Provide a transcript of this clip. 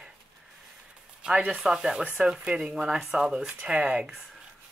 I just thought that was so fitting when I saw those tags.